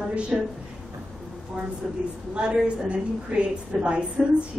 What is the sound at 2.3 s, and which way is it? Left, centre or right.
A woman's voice, right.